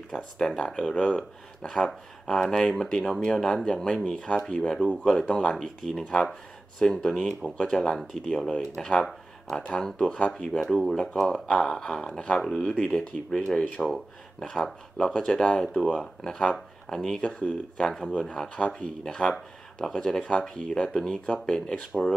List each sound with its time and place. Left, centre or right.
0.1 s speech: centre
5.5 s speech: centre
9.6 s speech: centre
10.6 s speech: centre
11.0 s speech: centre
13.8 s speech: centre
17.3 s speech: left